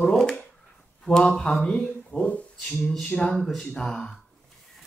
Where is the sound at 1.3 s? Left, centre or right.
Centre.